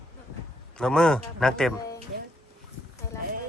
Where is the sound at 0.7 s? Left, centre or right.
Centre.